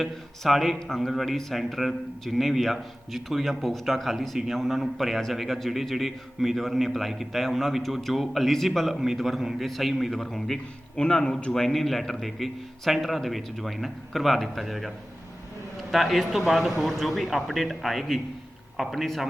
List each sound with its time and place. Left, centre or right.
0.0 s a man's voice: centre; by 11.5 s left
11.5 s a man's voice: centre